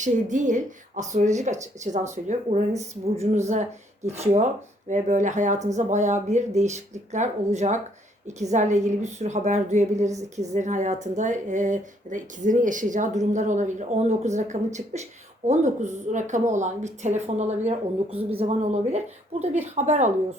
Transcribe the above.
Şey değil. Astrolojik açıdan söylüyorum. Uranüs burcunuza geçiyor ve böyle hayatınıza bayağı bir değişiklikler olacak. İkizlerle ilgili bir sürü haber duyabiliriz. İkizlerin hayatında ya da ikizlerin yaşayacağı durumlar olabilir. 19 rakamı çıkmış. 19 rakamı olan bir telefon olabilir. 19'u bir zaman olabilir. Burada bir haber alıyorsunuz.